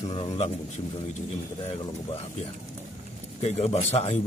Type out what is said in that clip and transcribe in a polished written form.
Lang ban shim ka jingim ka dei ka long kaba hapia. Kaei kaba sah hi.